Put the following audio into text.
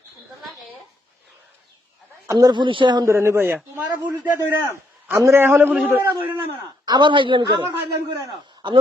আপনার পুলিশে এখন ধরে নিবে ভাইয়া। তোমার পুলিশ দিয়ে ধরে। আপনারা এখন পুলিশে ধরে না। আবার ফাইজলামি করে। আবার ফাইজলামি করে না। আপনার।